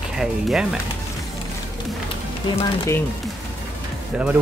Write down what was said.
เคเยแมเท่มากจริง เดี๋ยวเรามาดู